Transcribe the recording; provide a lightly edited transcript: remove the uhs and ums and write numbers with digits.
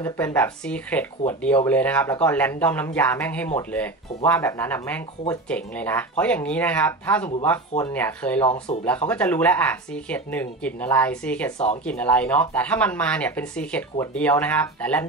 จะเป็นแบบ Secret ขวดเดียวไปเลยนะครับแล้วก็ random น้ำยาแม่งให้หมดเลยผมว่าแบบนั้นอ่ะแม่งโคตรเจ๋งเลยนะเพราะอย่างนี้นะครับถ้าสมมติว่าคนเนี่ยเคยลองสูบแล้วเขาก็จะรู้แล้วอ่ะ Secret 1กลิ่นอะไร Secret 2กลิ่นอะไรเนาะแต่ถ้ามันมาเนี่ยเป็น Secret ขวดเดียวนะครับแต่ random